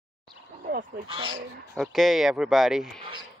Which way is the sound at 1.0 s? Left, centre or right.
Right.